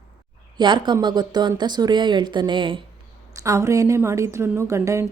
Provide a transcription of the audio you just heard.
ಯಾರ್ಕಮ್ಮ ಗೊತ್ತು ಅಂತ ಸೂರ್ಯ ಹೇಳ್ತಾನೆ. ಅವರೇನೇ ಮಾಡಿದ್ರು ಗಂಡ.